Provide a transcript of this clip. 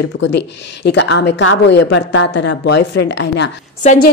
జరుపుకుంది. ఇక ఆమె కాబోయే భర్త తన బాయ్ ఫ్రెండ్ అయిన సంజయ్.